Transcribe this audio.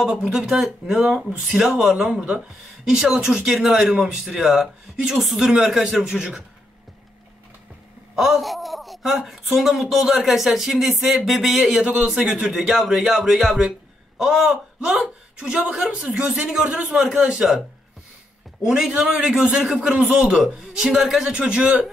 Bak burada bir tane ne lan? Bu silah var lan burada. İnşallah çocuk yerinden ayrılmamıştır ya. Hiç uslu durmuyor arkadaşlar bu çocuk. Al. Ha, sonunda mutlu oldu arkadaşlar. Şimdi ise bebeği yatak odasına götürdü. Gel buraya, gel buraya, gel buraya. Aa lan çocuğa bakar mısınız? Gözlerini gördünüz mü arkadaşlar? O neydi lan öyle, gözleri kıpkırmızı oldu. Şimdi arkadaşlar çocuğu